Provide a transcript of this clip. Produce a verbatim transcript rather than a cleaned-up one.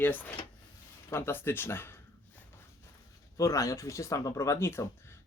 Jest fantastyczne. W porównaniu oczywiście z tamtą prowadnicą.